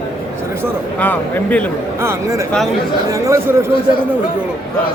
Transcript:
സുരേഷ് സാറോ? ആ, MP അല്ലേ? ആ, അങ്ങനെ ഞങ്ങളെ സുരേഷ് ഗോപി ചേട്ടനെ വിളിക്കോളൂ.